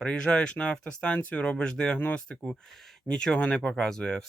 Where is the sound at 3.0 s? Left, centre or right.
Centre.